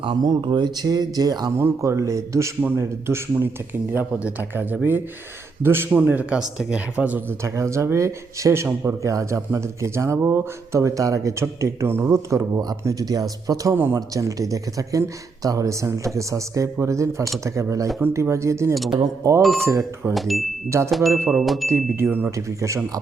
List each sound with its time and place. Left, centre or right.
0.0 s speech: right
1.5 s speech: right
2.6 s speech: right
5.9 s speech: centre
7.3 s speech: right
12.8 s speech: right
19.4 s speech: centre
19.6 s speech: right
20.1 s speech: centre
20.7 s speech: right
21.4 s speech: centre
21.7 s speech: right
22.4 s speech: right